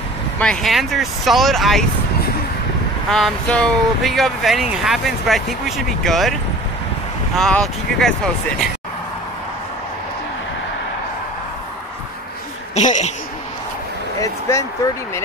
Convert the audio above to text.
My hands are solid ice. So we'll pick you up if anything happens, but I think we should be good. I'll keep you guys posted. It's been 30 minutes.